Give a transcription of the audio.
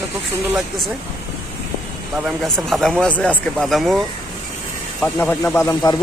খুব সুন্দর লাগতেছে। বাদাম গাছে বাদামও আছে, আজকে বাদামও ফাটনা ফাটনা বাদাম পারবো।